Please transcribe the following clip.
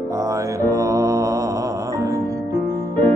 I hide.